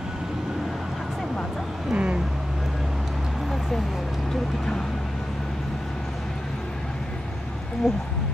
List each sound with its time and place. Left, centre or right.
1.9 s vehicle: right
7.8 s speech: centre